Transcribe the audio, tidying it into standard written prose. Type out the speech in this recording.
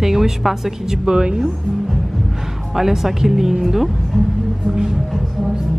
Tem um espaço aqui de banho. Olha só que lindo.